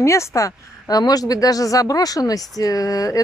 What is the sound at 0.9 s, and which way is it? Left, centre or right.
Speech, left.